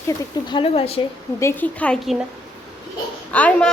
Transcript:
খেতে একটু ভালোবাসে, দেখি খায় কি না। আর মা।